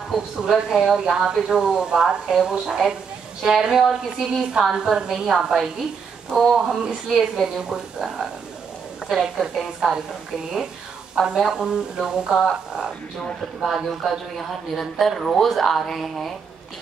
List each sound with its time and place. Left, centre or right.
0.1 s speech: centre
7.1 s speech: centre
7.4 s speech: centre
11.1 s speech: centre
13.8 s speech: centre